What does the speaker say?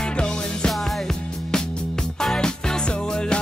Go inside, I feel so alive.